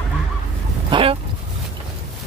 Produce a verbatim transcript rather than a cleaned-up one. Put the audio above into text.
来呀！